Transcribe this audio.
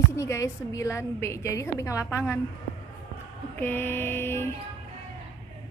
Di sini guys, 9B. Jadi samping lapangan. Oke.